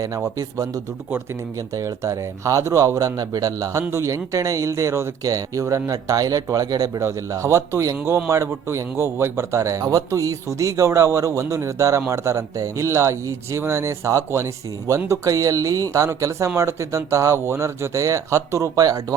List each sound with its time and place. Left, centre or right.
0.3 s speech: right
1.7 s a man's voice: right